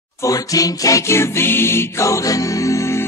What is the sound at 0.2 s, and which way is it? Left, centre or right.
Music, left.